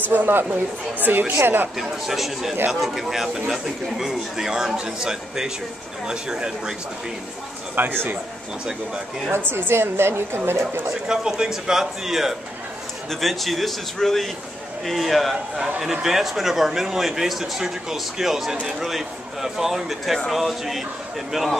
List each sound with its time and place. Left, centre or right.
0.0 s a woman's voice: right
1.8 s a man's voice: centre
7.8 s a woman's voice: right
9.5 s a woman's voice: right
11.1 s a man's voice: centre